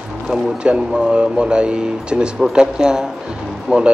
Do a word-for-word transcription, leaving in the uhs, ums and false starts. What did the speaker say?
kemudian mulai jenis produknya, mulai.